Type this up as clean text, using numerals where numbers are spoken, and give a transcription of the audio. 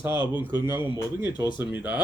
사업은 건강은 모든 게 좋습니다.